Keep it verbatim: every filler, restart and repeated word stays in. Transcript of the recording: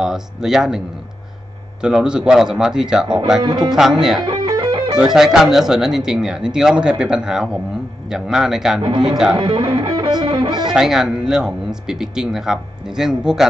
ระยะหนึ่ง จนเรารู้สึกว่าเราสามารถที่จะออกแรงทุกๆครั้งเนี่ย โดยใช้กล้ามเนื้อส่วนนั้นจริงๆเนี่ยจริงๆแล้วมันเคยเป็นปัญหาของผมอย่างมากในการที่จะ ใช้งานเรื่องของ speed picking นะครับ อย่างเช่นพวกการ